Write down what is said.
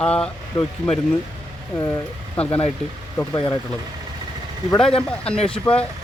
ആ രോഗിക്ക് മരുന്ന് നൽകാനായിട്ട് ഡോക്ടർ തയ്യാറായിട്ടുള്ളത്. ഇവിടെ ഞാൻ അന്വേഷിച്ചപ്പോൾ.